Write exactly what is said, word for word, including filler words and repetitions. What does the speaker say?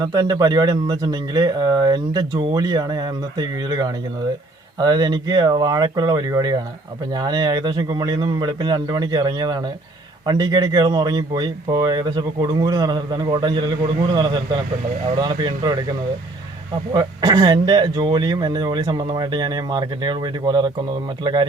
ഇന്നത്തെ എന്റെ പരിപാടി എന്താണെന്ന് വെച്ചിട്ടുണ്ടെങ്കിൽ എന്റെ ജോലിയാണ് ഞാൻ ഇന്നത്തെ വീഡിയോയിൽ കാണിക്കുന്നത്. അതായത് എനിക്ക് വാഴക്കുള്ള പരിപാടിയാണ്. അപ്പോൾ ഞാൻ ഏകദേശം കുമളിയിൽ നിന്നും വെളുപ്പിന് രണ്ട് മണിക്ക് ഇറങ്ങിയതാണ്. വണ്ടി കയറി കിടന്ന് ഉറങ്ങിപ്പോയി. ഇപ്പോൾ ഏകദേശം ഇപ്പോൾ കൊടുങ്ങൂർ എന്ന് പറഞ്ഞ സ്ഥലത്താണ്, കോട്ടയം ജില്ലയിൽ കൊടുങ്ങൂർ എന്ന് പറഞ്ഞ സ്ഥലത്താണ് ഇപ്പോൾ ഉള്ളത്. അവിടെയാണ് ഇപ്പോൾ ഇൻട്രോ എടുക്കുന്നത്. അപ്പോൾ എന്റെ ജോലിയും എന്റെ ജോലി സംബന്ധമായിട്ട് ഞാൻ മാർക്കറ്റുകൾ പോയിട്ട് കൊല ഇറക്കുന്നതും മറ്റുള്ള കാര്യങ്ങൾ.